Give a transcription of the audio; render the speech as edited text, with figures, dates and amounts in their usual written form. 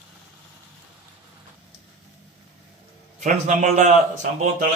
Friends, നമ്മളുടെ സംഭവം.